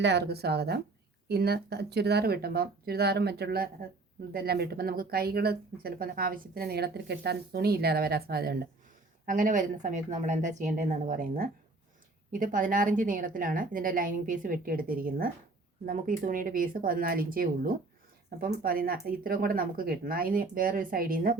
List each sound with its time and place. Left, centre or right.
0.0 s speech: right